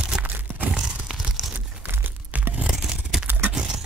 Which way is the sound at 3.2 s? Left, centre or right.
Right.